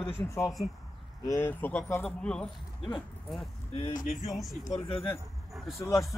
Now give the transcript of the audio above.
Kardeşim sağ olsun sokaklarda buluyorlar, değil mi? Evet. Geziyormuş, ihbar üzerine kısırlaştı.